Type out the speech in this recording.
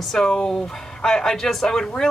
So I would really